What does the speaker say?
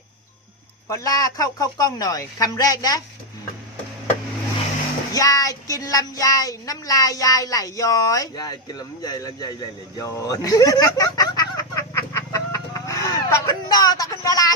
พอลล่าเข้ากล้องหน่อย คำแรกนะ ยายกินลำไย น้ำลายยายไหลย้อย ยายกินลำไย ลำไยไหลย้อน Tak kena, tak kena.